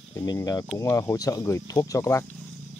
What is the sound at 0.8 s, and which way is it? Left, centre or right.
Speech, left.